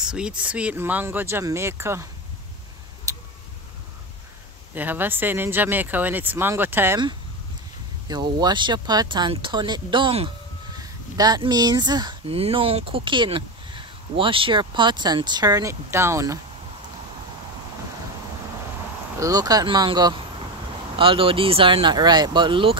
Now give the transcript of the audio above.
Sweet, sweet mango Jamaica. They have a saying in Jamaica, when it's mango time, you wash your pot and turn it down. That means no cooking. Wash your pot and turn it down. Look at mango. Although these are not ripe, but look.